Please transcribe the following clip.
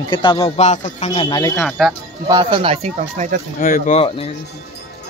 Hwnkhe tabuk bus o thangna nailai tongkha ta, bus o naising tongsinai ta chwng. Oi bo.